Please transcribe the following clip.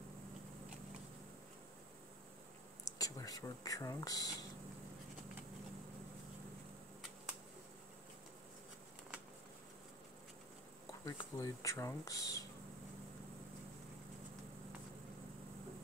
Killer Sword Trunks. Quick Blade Trunks.